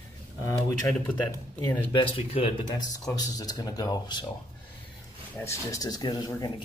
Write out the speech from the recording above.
We tried to put that in as best we could, but that's as close as it's going to go. So that's just as good as we're going to get.